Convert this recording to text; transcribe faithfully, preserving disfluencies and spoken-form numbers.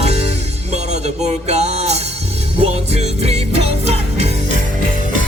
멀어져 볼까? One, two, three, four, five.